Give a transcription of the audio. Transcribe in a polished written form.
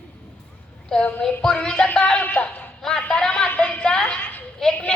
तर म्हणजे पूर्वीचा काळ होता, म्हातारा म्हातारीचा.